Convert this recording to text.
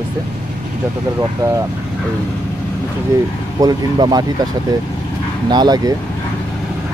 যাতে করে রডটা এই নিচে যে পলিথিন বা মাটি তার সাথে না লাগে।